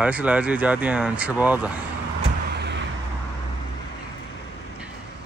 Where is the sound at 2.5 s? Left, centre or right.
Right.